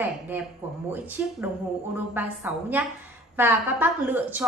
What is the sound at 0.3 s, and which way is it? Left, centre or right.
Speech, centre.